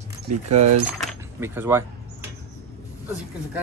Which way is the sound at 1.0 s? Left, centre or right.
Centre.